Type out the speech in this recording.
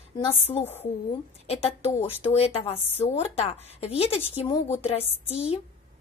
На слуху, это то, что у этого сорта веточки могут расти.